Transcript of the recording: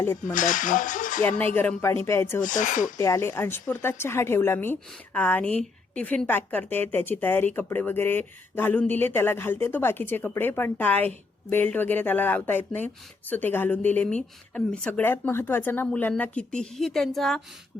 आलेत मधातनं, यांनाही गरम पाणी प्यायचं होतं, सो ते आले. अंशपुरता चहा ठेवला मी आणि टिफिन पॅक करते, त्याची तयारी, कपडे वगैरे घालून दिले त्याला, घालते तो बाकीचे कपडे, पण टाय बेल्ट वगैरे त्याला लावता येत नाही, सो ते घालून दिले मी. आणि सगळ्यात महत्त्वाचं ना, मुलांना कितीही त्यांचा